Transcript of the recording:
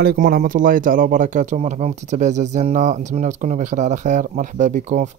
عليكم ورحمة الله تعالى وبركاته. مرحبا متتبعي ديالنا، نتمنى تكونوا بخير على خير. مرحبا بكم في.